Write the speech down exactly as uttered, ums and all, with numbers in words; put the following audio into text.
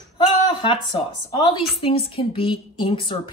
Ah, hot sauce. All these things can be inks or